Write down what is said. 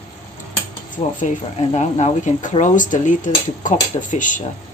Full of flavor. And now we can close the lid to cook the fish.